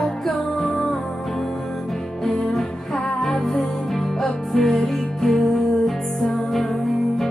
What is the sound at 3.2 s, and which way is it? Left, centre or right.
Music, centre.